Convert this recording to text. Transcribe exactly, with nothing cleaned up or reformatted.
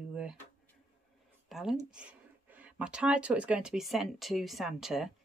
Uh, balance. My title is going to be Sent to Santa.